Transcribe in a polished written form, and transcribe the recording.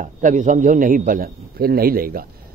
तभी समझो नहीं बना, फिर नहीं लेगा।